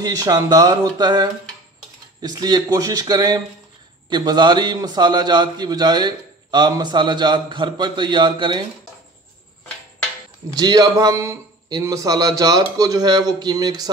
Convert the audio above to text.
ही शानदार होता है। इसलिए कोशिश करें कि बाज़ारी मसाला जात की बजाय आप मसाला जात घर पर तैयार करें। जी अब हम इन मसाला जात को जो है वो कीमे के साथ।